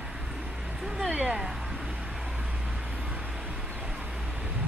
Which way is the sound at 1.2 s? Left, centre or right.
Centre.